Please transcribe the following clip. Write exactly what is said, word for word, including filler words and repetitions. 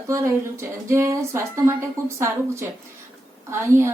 તત્વ રહેલું છે, જે સ્વાસ્થ્ય માટે ખૂબ સારું છે. અહીંયા.